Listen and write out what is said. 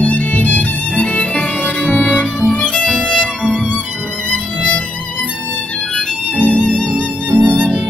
(no speech)